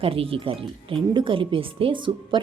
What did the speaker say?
కర్రీకి కర్రీ రెండు కలిపేస్తే సూపర్.